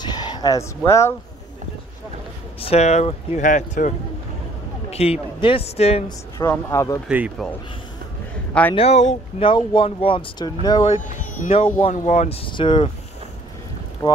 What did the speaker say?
As well. So you had to keep distance from other people. I know no one wants to know it, no one wants to.